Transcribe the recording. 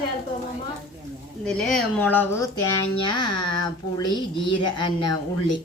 ഇതിൽ മുളക്, തേങ്ങ, പുളി, ജീര, പിന്നെ ഉള്ളി.